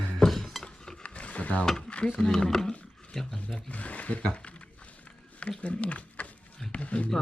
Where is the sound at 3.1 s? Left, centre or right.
Centre.